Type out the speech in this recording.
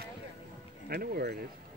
I know where it is.